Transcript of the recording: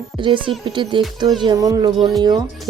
রেসিপিটি দেখতেও যেমন লোভনীয়,